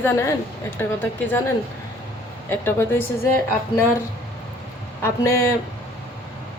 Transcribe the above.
জানেন একটা কথা কি জানেন? একটা কথা হচ্ছে যে আপনি।